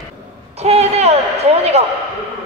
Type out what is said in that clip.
최대한 재현이가.